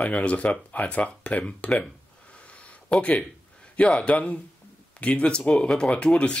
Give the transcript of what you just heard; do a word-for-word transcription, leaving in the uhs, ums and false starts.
Eingang gesagt habe, einfach plem, plem. Okay, ja, dann gehen wir zur Reparatur des